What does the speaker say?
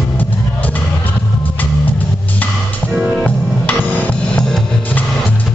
(no speech)